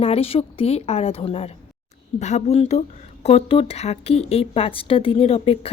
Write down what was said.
নারী শক্তির আরাধনার। ভাবুন তো, কত ঢাকি এই 5টা দিনের অপেক্ষা।